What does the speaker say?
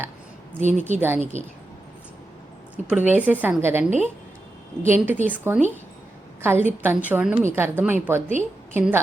దీనికి దానికి. ఇప్పుడు వేసేసాను కదండి. గెంటి తీసుకొని కలిదిపుతాను చూడండి, మీకు అర్థమైపోద్ది. కింద.